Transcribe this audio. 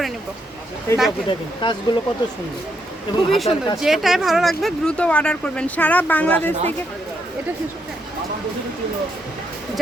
করে নেব। এই যে আপু দেখেন কাজগুলো কত সুন্দর এবং হাতার খুবই সুন্দর, যেটাই কাজটা খুবই ভালো লাগবে দ্রুত অর্ডার করবেন সারা বাংলাদেশ থেকে। এটা শেষ।